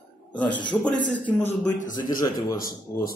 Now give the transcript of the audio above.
Значит, что полицейский может быть? Задержать у вас.